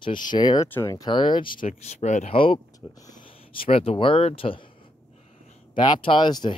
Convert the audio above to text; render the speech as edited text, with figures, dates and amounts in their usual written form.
To share, to encourage, to spread hope, to spread the word, to baptize, to